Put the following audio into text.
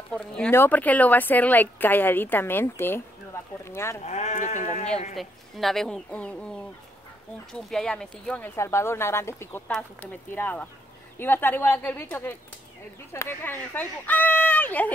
No, porque lo va a hacer like calladitamente. Me va a cornear. Yo tengo miedo usted. Una vez un chumpi allá me siguió en El Salvador, una grandes picotazos que me tiraba. Iba a estar igual aquel bicho que... El bicho que en el Facebook. ¡Ay!